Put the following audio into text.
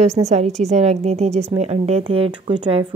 उसने सारी चीज़ें रख दी थी जिसमें अंडे थे, कुछ ड्राई।